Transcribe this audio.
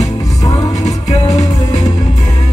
Sun's going.